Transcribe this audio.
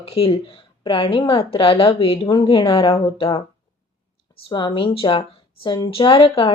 अखिल प्राणीमात्राला वेधून घेणारा होता. स्वामींच्या संचारकाळात.